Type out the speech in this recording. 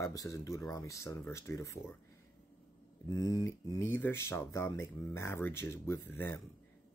Bible says in Deuteronomy 7, verse 3 to 4, neither shalt thou make marriages with them.